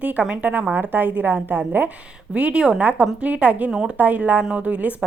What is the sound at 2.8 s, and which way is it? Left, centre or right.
Speech, right.